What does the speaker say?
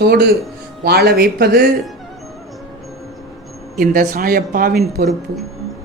வாழ வைப்பது இந்த சாய்பாபாவின் பொறுப்பு.